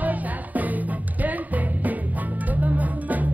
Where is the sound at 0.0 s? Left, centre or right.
Right.